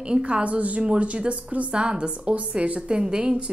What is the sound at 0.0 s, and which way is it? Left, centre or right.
A woman's voice, right.